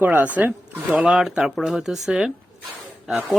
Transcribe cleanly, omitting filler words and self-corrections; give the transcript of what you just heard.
করা আছে, ডলার, তারপরে হতেছে।